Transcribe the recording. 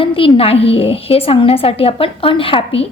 आनंदी नाही आहे हे सांगण्यासाठी आपण अनहॅपी.